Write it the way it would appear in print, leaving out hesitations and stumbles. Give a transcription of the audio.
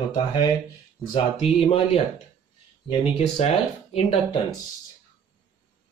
होता है ज़ाती इमालियत यानी कि सेल्फ इंडक्टेंस।